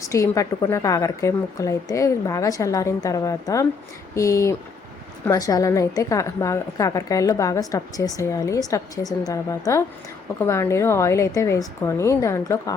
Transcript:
Steam పట్టుకున్న కాకరకాయ ముక్కలు అయితే బాగా చల్లారిన తర్వాత ఈ మసాలాను అయితే బాగా కాకరకాయల్లో బాగా స్టఫ్ చేసేయాలి. స్టఫ్ చేసిన తర్వాత ఒక బాండీలో ఆయిల్ అయితే వేసుకొని దాంట్లో.